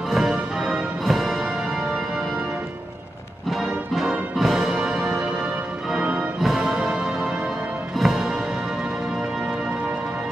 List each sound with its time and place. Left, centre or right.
0.1 s music: centre
3.4 s music: centre
6.4 s music: centre